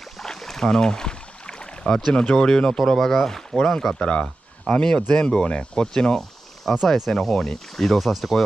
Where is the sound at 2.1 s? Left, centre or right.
Left.